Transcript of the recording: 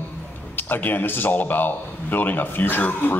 Again, this is all about building a future-proof.